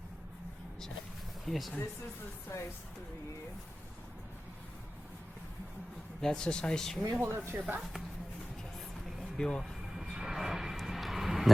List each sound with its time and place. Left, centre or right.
1.5 s speech: centre
2.5 s speech: left
6.2 s speech: centre
7.2 s speech: right
9.4 s speech: centre
10.0 s vehicle: centre